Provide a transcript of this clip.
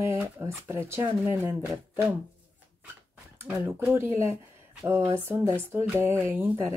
Spre ce anume ne îndreptăm lucrurile sunt destul de interesante.